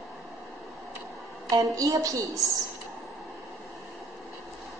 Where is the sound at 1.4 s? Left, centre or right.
Right.